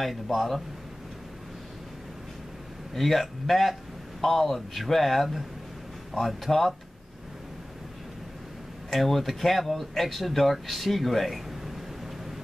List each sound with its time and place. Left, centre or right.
0.0 s speech: centre
2.9 s speech: centre
8.9 s speech: centre